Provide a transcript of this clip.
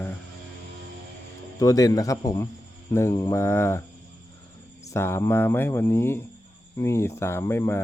ตัวเด่นนะครับผม1มา3มาไหมวันนี้ นี่3ไม่มา